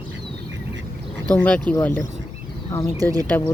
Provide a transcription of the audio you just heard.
তোমরা কি বলো? আমি তো যেটা।